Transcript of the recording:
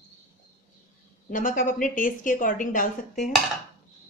नमक आप अपने टेस्ट के अकॉर्डिंग डाल सकते हैं।